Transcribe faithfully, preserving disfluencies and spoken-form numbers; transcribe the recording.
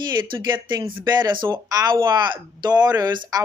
Here to get things better so our daughters, our